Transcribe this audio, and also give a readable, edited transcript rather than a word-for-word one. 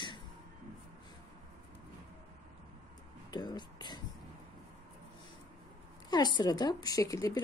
4. Her sırada bu şekilde bir